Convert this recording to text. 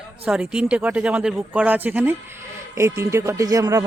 Sorry, তিনটে cottage আমাদের বুক করা আছে এখানে। এই তিনটে কটেজে আমরা।